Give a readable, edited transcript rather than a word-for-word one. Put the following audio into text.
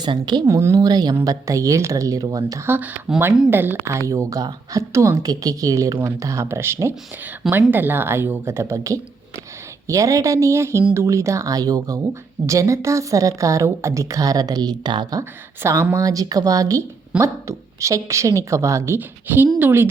ಸಂಖ್ಯೆ 387ರಲ್ಲಿರುವಂತಹ ಮಂಡಲ್ ಆಯೋಗ, 10 ಅಂಕಕ್ಕೆ ಕೇಳಿರುವಂತಹ ಪ್ರಶ್ನೆ ಮಂಡಲ ಆಯೋಗದ ಬಗ್ಗೆ. ಎರಡನೆಯ ಹಿಂದುಳಿದ ಆಯೋಗವು ಜನತಾ ಸರಕಾರವು ಅಧಿಕಾರದಲ್ಲಿದ್ದಾಗ ಸಾಮಾಜಿಕವಾಗಿ ಮತ್ತು ಶೈಕ್ಷಣಿಕವಾಗಿ ಹಿಂದುಳಿದ.